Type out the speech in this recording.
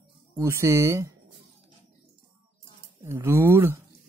उसे रूढ़।